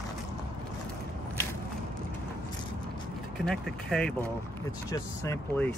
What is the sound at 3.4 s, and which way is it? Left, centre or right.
Speech, centre.